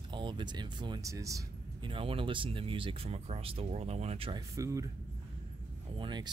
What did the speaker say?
All of its influences. You know, I want to listen to music from across the world. I want to try food. I want to